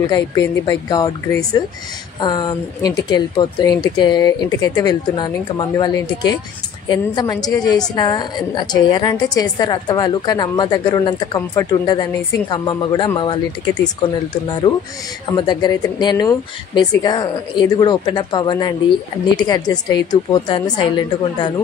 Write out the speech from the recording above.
అయిపోయింది by God grace. ఇంటికైతే వెళ్తున్నాను. ఇంకా మమ్మీ వాళ్ళ ఇంటికే. ఎంత మంచిగా చేసినా చేయరంటే చేస్తారు అత్త వాళ్ళు, కానీ అమ్మ దగ్గర ఉన్నంత కంఫర్ట్ ఉండదు అనేసి ఇంకా అమ్మమ్మ కూడా అమ్మ వాళ్ళ ఇంటికే తీసుకొని వెళ్తున్నారు. అమ్మ దగ్గర అయితే నేను బేసిక్గా ఏది కూడా ఓపెన్ అప్ అవ్వనండి, అన్నిటికీ అడ్జస్ట్ అవుతూ పోతాను, సైలెంట్గా ఉంటాను.